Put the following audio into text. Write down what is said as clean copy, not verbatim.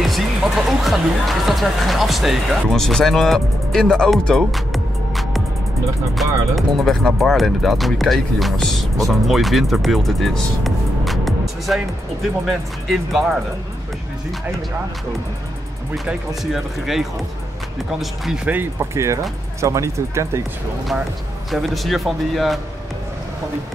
Zien. Wat we ook gaan doen, is dat we even gaan afsteken. Jongens, we zijn in de auto. Onderweg naar Baarle. Onderweg naar Baarle inderdaad. Moet je kijken jongens, wat een mooi winterbeeld dit is. We zijn op dit moment in Baarle. Zoals jullie zien, eindelijk aangekomen. Dan moet je kijken wat ze hier hebben geregeld. Je kan dus privé parkeren. Ik zou maar niet de kentekens filmen, maar ze hebben dus hier van die.